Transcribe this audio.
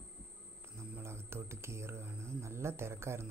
നമ്മളകത്തോട്ട് കയറുകയാണ്. നല്ല തിരക്കായിരുന്നു.